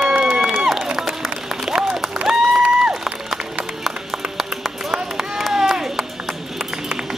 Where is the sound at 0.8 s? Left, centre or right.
Centre.